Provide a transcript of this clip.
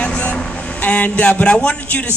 And but I wanted you to